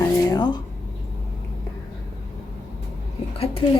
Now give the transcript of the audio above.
나네요. 카틀레.